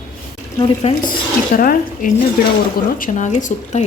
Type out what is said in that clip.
ನೋಡಿ ಫ್ರೆಂಡ್ಸ್, ಈ ಥರ ಎಣ್ಣೆ ಬಿಡೋವರೆಗೂ ಚೆನ್ನಾಗಿ ಸುತ್ತ.